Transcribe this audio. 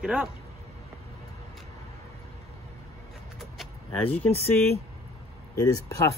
It up. As you can see, it is puffy.